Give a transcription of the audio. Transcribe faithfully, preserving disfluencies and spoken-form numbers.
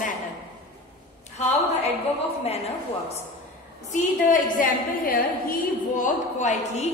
Manner. How the adverb of manner works. See the example here. He walked quietly.